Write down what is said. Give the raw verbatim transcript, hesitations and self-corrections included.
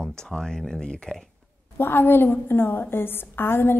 Tyne in the U K. What I really want to know is, are there many